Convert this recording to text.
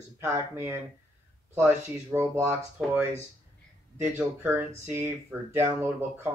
Pac-Man, plushies, Roblox toys, digital currency for downloadable